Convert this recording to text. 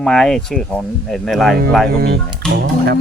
ไม้ชื่อเขาในไลน์ก็มีเนี่ย โอ้ครับ